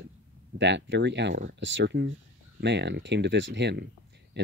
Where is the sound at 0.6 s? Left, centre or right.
Right.